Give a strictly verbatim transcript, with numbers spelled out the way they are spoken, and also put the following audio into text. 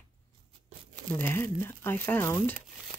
Then I found